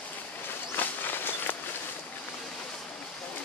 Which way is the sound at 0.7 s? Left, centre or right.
Left.